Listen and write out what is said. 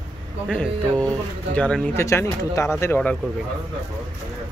হ্যাঁ, তো যারা নিতে চান একটু তাড়াতাড়ি অর্ডার করবেন।